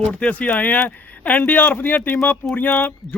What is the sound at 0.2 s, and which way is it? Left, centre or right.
Speech, left.